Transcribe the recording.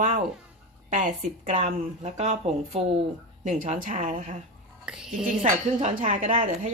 ว่าว80 กรัม แล้วก็ผงฟู1ช้อนชานะคะ จริงๆ ใส่ครึ่งช้อนชาก็ได้แต่ถ้า